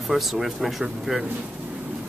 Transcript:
For us, so we have to make sure we're prepared.